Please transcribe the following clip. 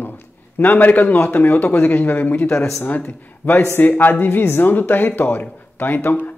Norte. Na América do Norte também, outra coisa que a gente vai ver muito interessante vai ser a divisão do território, tá? Então,